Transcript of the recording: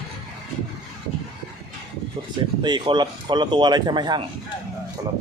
ชุด safety คนละตัวเลยใช่ไหมช่าง คนละ